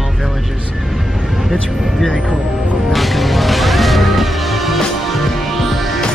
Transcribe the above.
Villages. It's really cool, not gonna lie.